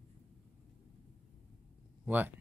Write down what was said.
What?